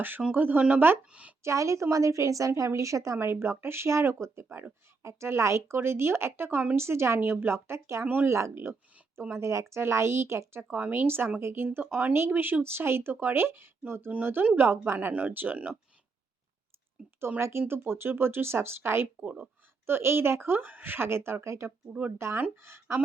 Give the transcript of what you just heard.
অসংখ্য ধন্যবাদ। চাইলে তোমাদের ফ্রেন্ডস অ্যান্ড ফ্যামিলির সাথে আমার এই ব্লগটা শেয়ারও করতে পারো। একটা লাইক করে দিও, একটা কমেন্টসে জানিও ব্লগটা কেমন লাগলো। তোমাদের একটা লাইক, একটা কমেন্টস আমাকে কিন্তু অনেক বেশি উৎসাহিত করে নতুন নতুন ব্লগ বানানোর জন্য। তোমরা কিন্তু প্রচুর প্রচুর সাবস্ক্রাইব করো। তো এই দেখো শাকের তরকারিটা পুরো ডান। আমার।